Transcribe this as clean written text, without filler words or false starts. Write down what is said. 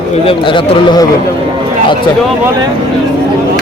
71 হলে হবে। আচ্ছা।